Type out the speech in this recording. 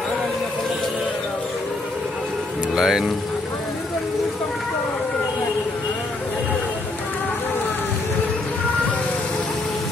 Line.